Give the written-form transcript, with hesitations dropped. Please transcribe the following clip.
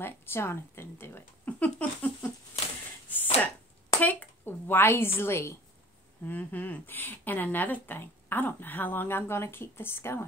Let Jonathan do it. So, pick wisely. And another thing, I don't know how long I'm going to keep this going.